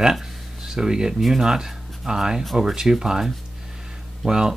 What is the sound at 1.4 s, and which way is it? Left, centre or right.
Speech, centre.